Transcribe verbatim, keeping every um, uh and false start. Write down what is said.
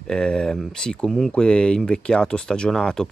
Eh, sì, comunque invecchiato, stagionato.